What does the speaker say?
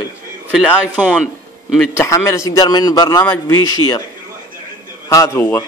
في الايفون تحمله تقدر من برنامج بيشير، هذا هو.